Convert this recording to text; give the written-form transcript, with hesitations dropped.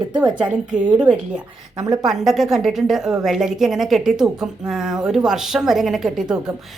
എടുത്ത് വെച്ചാലും കേട് വരില്ല. നമ്മൾ പണ്ടൊക്കെ കണ്ടിട്ടുണ്ട് വെള്ളരിക്ക ഇങ്ങനെ കെട്ടി തൂക്കും, ഒരു വർഷം വരെ ഇങ്ങനെ കെട്ടി തൂക്കും.